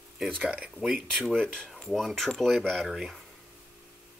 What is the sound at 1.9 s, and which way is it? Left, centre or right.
Speech, centre.